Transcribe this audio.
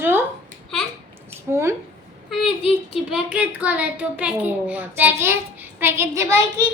হ্যাঁ। স্পুন। আমি দিচ্ছি, প্যাকেট করা তো, প্যাকেট। আচ্ছা। প্যাকেট দেবাই কি।